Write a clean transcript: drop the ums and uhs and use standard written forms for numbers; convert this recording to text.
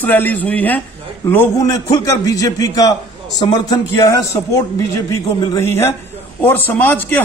Rallies हुई हैं, लोगों ने खुलकर बीजेपी का समर्थन किया है, सपोर्ट बीजेपी को मिल रही है और समाज के।